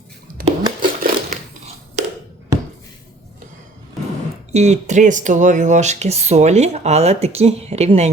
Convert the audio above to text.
Так. І 3 столові ложки солі, але такі рівненькі.